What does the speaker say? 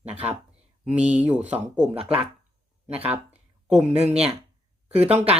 นะครับ มีอยู่ 2 กลุ่มหลักๆนะครับ กลุ่มหนึ่งเนี่ย คือต้องการ